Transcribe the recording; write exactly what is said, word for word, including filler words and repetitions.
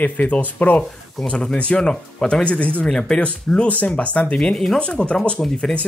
F dos Pro. Como se los menciono, cuatro mil setecientos miliamperios lucen bastante bien y no nos encontramos con diferencias.